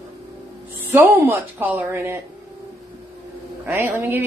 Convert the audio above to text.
So much color in it. Right, let me give you